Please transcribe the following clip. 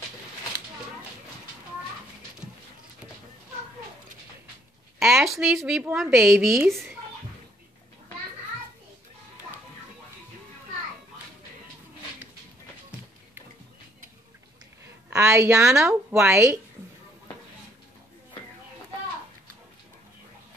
Ashley's Reborn Babies. Ayana White.